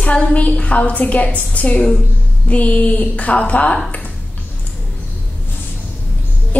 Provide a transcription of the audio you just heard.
Tell me how to get to the car park?